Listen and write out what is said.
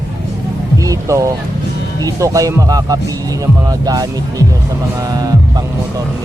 Dito kayo makakapili ng mga gamit ninyo sa mga pangmotor.